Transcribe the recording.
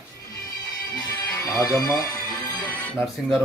Agamma Narasingarao.